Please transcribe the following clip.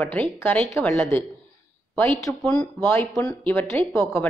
கரைக்க வல்லது. வயிற்றுப்புண், வாய்ப்புண் இவற்றை போக்க.